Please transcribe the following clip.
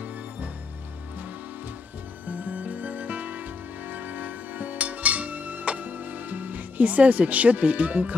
He says it should be eaten